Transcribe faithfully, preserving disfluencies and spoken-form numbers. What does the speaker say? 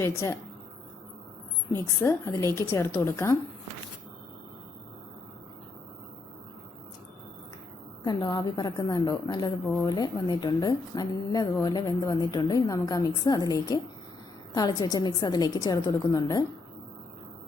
വെച്ച മിക്സ് അതിലേക്ക് ചേർത്ത് കൊടുക്കാം. കണ്ടോ, ആവി പറക്കുന്നുണ്ടോ? നല്ലതുപോലെ വന്നിട്ടുണ്ട്, നല്ലതുപോലെ വെന്ത് വന്നിട്ടുണ്ട്. നമുക്ക് ആ മിക്സ് അതിലേക്ക്, താളിച്ച് വെച്ച മിക്സ് അതിലേക്ക് ചേർത്ത് കൊടുക്കുന്നുണ്ട്.